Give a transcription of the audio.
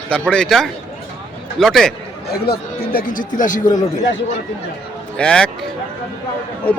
তারপরে এটা লটে? এগুলো তিনটা কিনছি 83 করে লোটে। এক। ওই।